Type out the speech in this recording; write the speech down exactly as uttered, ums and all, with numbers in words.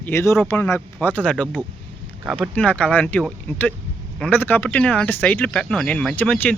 ఏదో రూపంలో నాకు పోతుంది ఆ డబ్బు. కాబట్టి నాకు అలాంటి ఇంట్రె ఉండదు కాబట్టి నేను అలాంటి సైట్లు పెట్టను. నేను మంచి మంచి.